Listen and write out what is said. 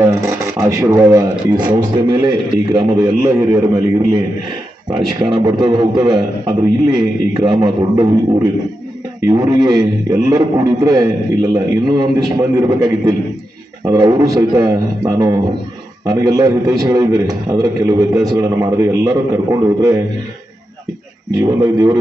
ಆಶೀರ್ವಾದ ಈ ಸಂಸ್ಥೆ ಮೇಲೆ, ಈ ಗ್ರಾಮದ ಎಲ್ಲ ಹಿರಿಯರ ಮೇಲೆ ಇರಲಿ. ರಾಜಕಾರಣ ಬರ್ತದ ಹೋಗ್ತದ, ಆದ್ರೆ ಇಲ್ಲಿ ಈ ಗ್ರಾಮ ದೊಡ್ಡ ಊರಿದು. ಈ ಊರಿಗೆ ಎಲ್ಲರೂ ಕೂಡಿದ್ರೆ ಇಲ್ಲೆಲ್ಲ ಇನ್ನೂ ಒಂದಿಷ್ಟು ಮಂದಿ ಇರ್ಬೇಕಾಗಿತ್ತು ಇಲ್ಲಿ. ಆದ್ರೆ ಅವರು ಸಹಿತ ನನಗೆಲ್ಲ ಹಿತೈಷಿಗಳಿದ್ದಾರೆ, ಆದ್ರೆ ಕೆಲವು ವ್ಯತ್ಯಾಸಗಳನ್ನು ಮಾಡದೆ ಎಲ್ಲರೂ ಕರ್ಕೊಂಡು ಹೋದ್ರೆ ಜೀವನದಾಗ ದೇವರು.